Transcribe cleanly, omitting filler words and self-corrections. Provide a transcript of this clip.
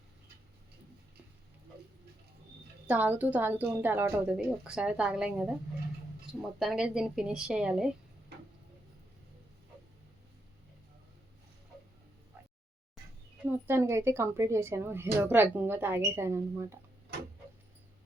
తాగుతూ తాగుతూ ఉంటే అలవాటు అవుతుంది, ఒకసారి తాగలేం కదా. సో మొత్తానికైతే దీన్ని ఫినిష్ చేయాలి. మొత్తానికైతే కంప్లీట్ చేశాను, ఏదో ఒక రకంగా తాగేసాను అనమాట.